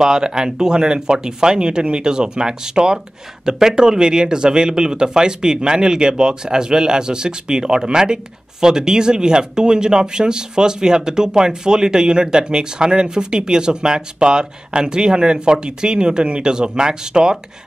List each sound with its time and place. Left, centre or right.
0.0 s speech: right